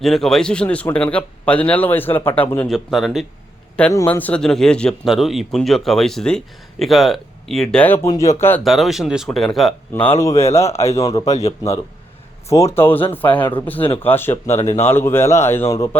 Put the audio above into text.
దీని యొక్క వయసు విషయం తీసుకుంటే కనుక 10 నెలల వయసు గల పట్టాపుంజు అని చెప్తున్నారండి. 10 మంత్స్గా దీని యొక్క ఏజ్ చెప్తున్నారు ఈ పుంజు యొక్క వయసుది. ఇక ఈ డేగ పుంజు యొక్క ధర విషయం తీసుకుంటే కనుక 4,500 రూపాయలు చెప్తున్నారు. 4,500 రూపీస్ దీని కాస్ట్ చెప్తున్నారండి. 4,500 రూపాయలు.